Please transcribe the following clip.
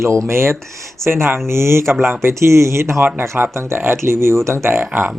โลเมตร เส้นทางนี้กำลังไปที่ฮิตฮอตนะครับ ตั้งแต่แอดรีวิวตั้งแต่